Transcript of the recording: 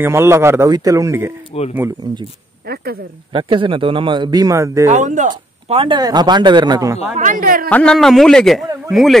ಮಲ್ಲ ಕಾರ್ದ ಅವು ಇತ್ತೆಲ್ಲ ಉಂಡಿಗೆ ಮೂಲು ಇಂಚಿಗೆ ರಕ್ಕಸರ್ನತ ನಮ್ಮ ಭೀಮ ಪಾಂಡವೇರ್ನಕ್ಲ ಅಣ್ಣಣ್ಣ ಮೂಲೆಗೆ ಮೂಲೆ.